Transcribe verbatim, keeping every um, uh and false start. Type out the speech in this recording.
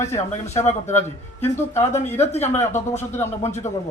আমরা কিন্তু সেবা করতে রাজি, কিন্তু তারা এটার থেকে আমরা এত বছর ধরে আমরা বঞ্চিত করবো।